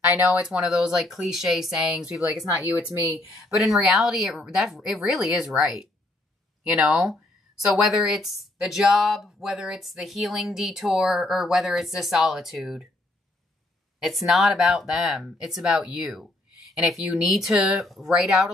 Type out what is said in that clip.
I know it's one of those like cliche sayings, people like, it's not you, it's me. But in reality, it really is right. You know? So whether it's the job, whether it's the healing detour, or whether it's the solitude, it's not about them. It's about you. And if you need to write out a